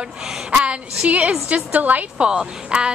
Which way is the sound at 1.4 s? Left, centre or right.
Right.